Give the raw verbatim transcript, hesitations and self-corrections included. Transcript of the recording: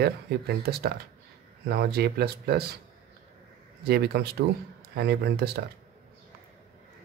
Here we print the star. Now j plus plus, j becomes two, and we print the star.